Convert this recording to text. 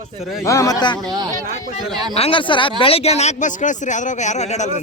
ಹಾಂ, ಮತ್ತೆ ಹಂಗಾರೆ ಸರ್, ಬೆಳಿಗ್ಗೆ 4 ಬಸ್ ಕಳಿಸ್ರಿ, ಅದ್ರಾಗ ಯಾರು ಅಡ್ಡಾಡಲ್ರಿ.